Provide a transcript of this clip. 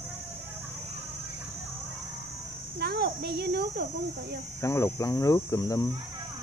Rắn lục đi dưới nước rồi cũng có vô. Rắn lục lăn nước tùm lum.